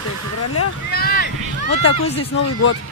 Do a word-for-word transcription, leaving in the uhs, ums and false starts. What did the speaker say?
Февраля. Вот такой здесь Новый год.